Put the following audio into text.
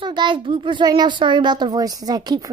So guys, bloopers right now. Sorry about the voices. I keep